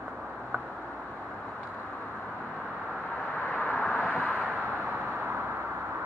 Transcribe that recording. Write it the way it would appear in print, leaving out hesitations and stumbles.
(no speech)